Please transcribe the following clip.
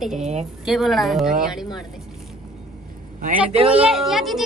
एक के बोलना है? हरियाणी मार दे। चक्कू ये या दीदी।